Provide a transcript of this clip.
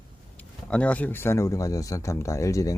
안녕하세요. 익산의 우리가전센터입니다. LG.